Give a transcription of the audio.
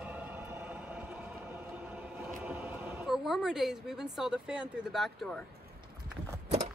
For warmer days, we've installed a fan through the back door.